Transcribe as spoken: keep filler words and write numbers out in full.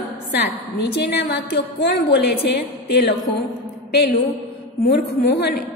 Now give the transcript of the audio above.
સાત, નીચેના વાક્યો કોણ બોલે છે તે લખો. પેલું, મૂર્ખ મોહન.